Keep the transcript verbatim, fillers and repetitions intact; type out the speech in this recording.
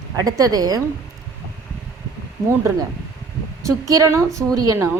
அடுத்தது மூன்றுங்க. சுக்கிரனும் சூரியனும்.